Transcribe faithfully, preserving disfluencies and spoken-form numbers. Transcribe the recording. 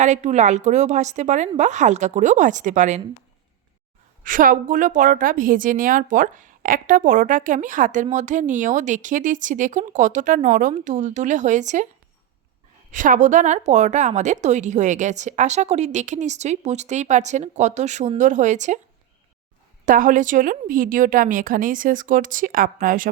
আর একটু লাল করেও ভাজতে পারেন বা হালকা করেও ভাজতে পারেন। সবগুলো পরোটা ভেজে নেওয়ার পর একটা পরোটাকে আমি হাতের মধ্যে নিয়েও দেখিয়ে দিচ্ছি, দেখুন কতটা নরম তুলতুলে হয়েছে। সাবুদানার পরোটা আমাদের তৈরি হয়ে গেছে। আশা করি দেখে নিশ্চয়ই বুঝতেই পারছেন কত সুন্দর হয়েছে। তাহলে চলুন ভিডিওটা আমি এখানেই শেষ করছি। আপনারা সব।